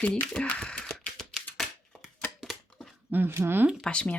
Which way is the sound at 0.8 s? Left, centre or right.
Centre.